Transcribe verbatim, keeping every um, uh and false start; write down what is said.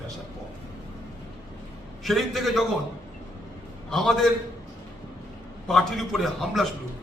আসার পর সেদিন থেকে যখন আমাদের পার্টির উপরে হামলা শুরু।